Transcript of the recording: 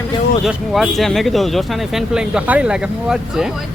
કેવો જોશ, હું વાત છે? મેં કીધું જોશનાની ફેન ફોલોઈંગ તો સારી લાગે, હું વાત છે?